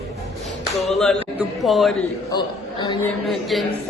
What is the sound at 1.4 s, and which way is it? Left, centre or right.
Speech, centre.